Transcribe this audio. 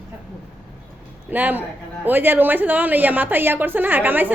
না, ওই যে রুমাইছে তখন ইয়া মাথা ইয়া করছে না, কামাইছে।